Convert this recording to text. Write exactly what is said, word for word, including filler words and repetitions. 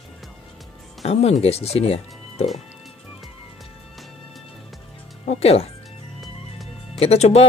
Aman guys di sini ya. Tuh. Oke lah. Kita coba.